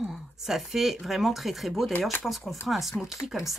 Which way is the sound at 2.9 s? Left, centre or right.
Centre.